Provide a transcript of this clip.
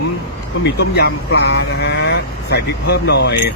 บะหมี่ต้มยำปลานะฮะ ใส่พริกเพิ่มหน่อย